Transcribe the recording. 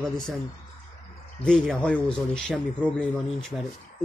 Hiszen végre hajózol, és semmi probléma nincs, mert.